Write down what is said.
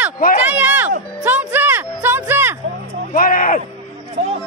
加油！冲刺！冲刺！快点！冲！